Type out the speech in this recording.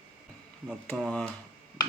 మొత్తం.